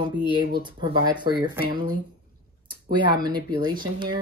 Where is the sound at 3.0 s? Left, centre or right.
Centre.